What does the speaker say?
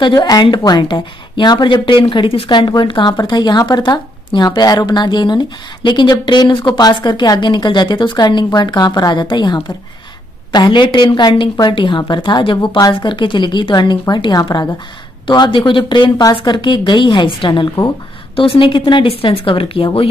का जो and point है, यहाँ पर जब ट्रेन खड़ी थी उसका एंड पॉइंट कहाँ पर था, यहाँ पर था, यहाँ पे एरो बना दिया इन्होंने। लेकिन जब ट्रेन उसको पास करके आगे निकल जाती है तो उसका एंडिंग पॉइंट कहाँ पर आ जाता है, यहाँ पर। पहले ट्रेन का एंडिंग पॉइंट यहाँ पर था, जब वो पास करके चली गई तो एंडिंग पॉइंट यहाँ पर आ गया। तो आप देखो जब ट्रेन पास करके गई है इस टनल को तो उसने कितना डिस्टेंस कवर किया, वो।